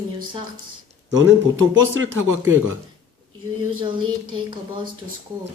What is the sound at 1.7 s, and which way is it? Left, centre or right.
Speech, right.